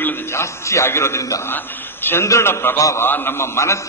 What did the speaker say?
ಜಾಸ್ತಿ ಆಗಿರೋದ್ರಿಂದ ಚಂದ್ರನ ಪ್ರಭಾವ ನಮ್ಮ ಮನಸ್ಸಿನ.